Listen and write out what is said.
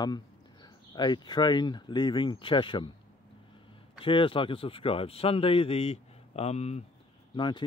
A train leaving Chesham. Cheers, like and subscribe. Sunday the 19th.